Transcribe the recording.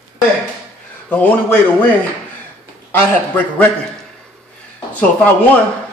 The only way to win, I had to break a record. So if I won,